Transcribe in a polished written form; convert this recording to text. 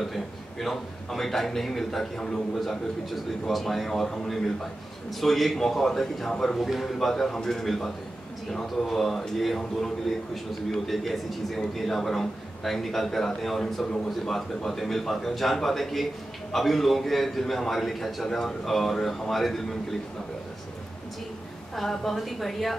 करते हैं, हमें टाइम नहीं मिलता कि हम लोगों को जाकर पिक्चर्स क्लिक करवा पाएँ और हम उन्हें मिल पाएँ। सो ये एक मौका होता है कि जहाँ पर वो भी हमें मिल पाते हैं और हम भी उन्हें मिल पाते हैं, तो ये हम दोनों के लिए खुशनसीबी होती है कि ऐसी चीज़ें होती हैं जहाँ पर हम टाइम निकाल कर आते हैं और इन सब लोगों से बात कर पाते हैं, मिल पाते हैं और जान पाते हैं कि अभी उन लोगों के दिल में हमारे लिए क्या चल रहा है और हमारे दिल में उनके लिए कितना प्यार है। जी, बहुत ही बढ़िया।